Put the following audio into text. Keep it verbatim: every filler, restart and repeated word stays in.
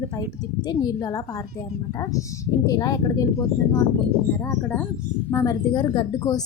Pipe తిప్పితే నీళ్ళు అలా పారుతాయి అనమాట. ఇంక ఇలా ఎక్కడికి వెళ్ళిపోతున్నాను అనుకుంటున్నారా? అక్కడ మా మరిది గారు గడ్డి కోసి.